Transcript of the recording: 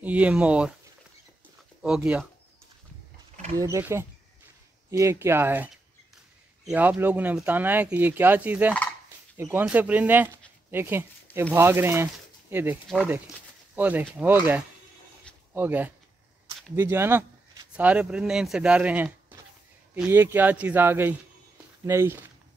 ये मोर हो गया। ये देखें ये क्या है, ये आप लोगों ने बताना है कि ये क्या चीज़ है, ये कौन से परिंदे हैं। देखें ये भाग रहे हैं, ये देखें, वो देखें, वो देखें, हो गया, हो गया। अभी जो है ना सारे परिंदे इनसे डर रहे हैं कि ये क्या चीज़ आ गई नहीं।